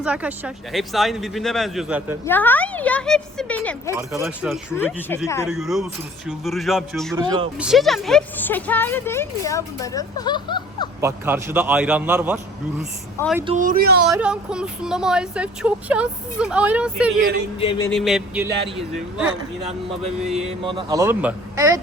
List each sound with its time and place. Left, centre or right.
0.0 s speech: centre
2.2 s speech: centre
7.2 s a man's voice: centre
7.6 s speech: centre
11.0 s a man's voice: centre
13.5 s speech: right
14.0 s speech: centre
17.6 s speech: centre
17.9 s speech: centre
20.4 s a man's voice: centre